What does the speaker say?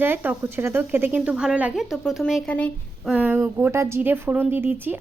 যায় তখন সেটাতেও খেতে কিন্তু ভালো লাগে। তো প্রথমে এখানে গোটা জিরে ফোড়ন দিয়ে দিচ্ছি।